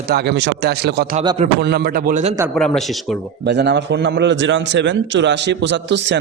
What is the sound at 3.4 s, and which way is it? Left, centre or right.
A man's voice, right.